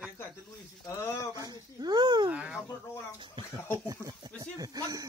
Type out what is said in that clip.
Cả tôi lui. Bạn si. Không có rô lắm. Si.